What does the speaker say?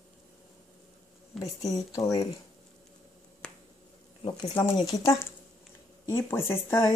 Vestidito de lo que es la muñequita. Y pues esta